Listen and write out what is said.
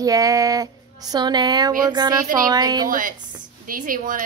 Yeah. So now we're gonna find. DZ1.